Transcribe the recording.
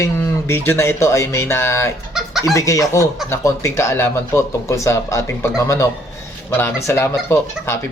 Video na ito ay may na ibigay ako na konting kaalaman po tungkol sa ating pagmamanok. Maraming salamat po. Happy